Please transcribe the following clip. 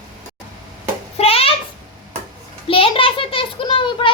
Friends, plain rice అయితే వేసుకున్నాం. ఇప్పుడు.